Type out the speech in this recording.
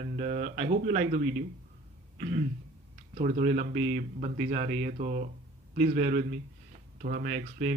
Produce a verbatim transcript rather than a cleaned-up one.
And I hope you like the video. थोड़ी थोड़ी लंबी बनती जा रही है, तो please bear with me. थोड़ा मैं एक्सप्लेन।